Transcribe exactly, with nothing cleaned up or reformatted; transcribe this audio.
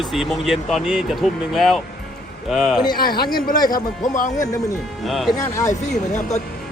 สี่โมงเย็นตอนนี้จะทุ่มหนึ่งแล้ว เออ วันนี้ไอ้ายหาเงินไปเลยครับผมเอาเงินนะมื้อนี้ เออ เป็นงานไอ้ายฟรีเหมือนครับตอน